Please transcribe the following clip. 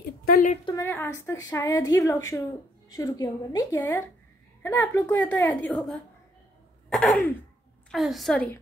इतना लेट तो मैंने आज तक शायद ही व्लॉग शुरू किया होगा, नहीं किया यार, है ना? आप लोग को ये तो याद ही होगा। सॉरी।